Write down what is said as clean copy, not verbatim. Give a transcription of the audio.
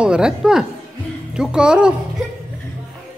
Ritme. Toe, Karel.